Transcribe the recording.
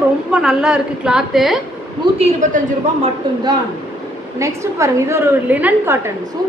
ரொம்ப நல்லா இருக்கு கிளாத்து. 125 ரூபாய் மட்டும்தான். நெக்ஸ்ட் பாருங்க, இது ஒரு லினன் காட்டன்.